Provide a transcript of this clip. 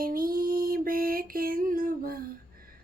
ನೀ ಬೇಕೆನ್ನುವ.